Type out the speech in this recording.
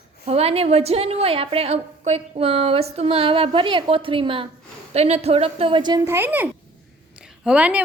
હવાને વજન હોય. આપણે કોઈક વસ્તુમાં હવા ભરીએ કોથળીમાં, તો એનો થોડોક તો વજન થાય ને. હવાને.